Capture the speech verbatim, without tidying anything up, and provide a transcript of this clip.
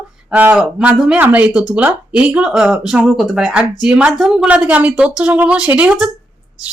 আহ, মাধ্যমে আমরা এই তথ্যগুলো এইগুলো আহ, সংগ্রহ করতে পারি। আর যে মাধ্যমগুলো থেকে আমি তথ্য সংগ্রহ করবো, সেটাই হচ্ছে।